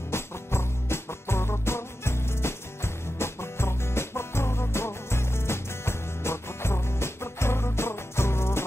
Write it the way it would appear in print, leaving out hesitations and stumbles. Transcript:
(no speech)